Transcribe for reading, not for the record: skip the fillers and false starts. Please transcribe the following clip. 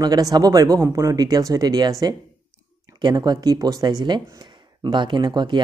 আপোনালোকে চাব পাৰিব, সম্পূৰ্ণ ডিটেইলছ সৈতে দিয়া আছে, কেনেকুৱা কি পষ্ট আহিছিলে বা কেনেকুৱা কি।